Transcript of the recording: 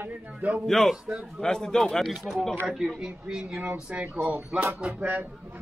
Yo, that's the dope. After you smoke the dope. Record EP, you know what I'm saying, called Blanco Pack.